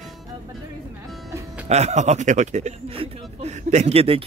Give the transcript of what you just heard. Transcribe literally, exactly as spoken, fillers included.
Uh, but there is a map. 아, 오케이, 오케이. That may be helpful. Thank you, thank you.